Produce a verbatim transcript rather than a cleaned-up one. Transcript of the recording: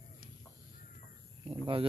Laga.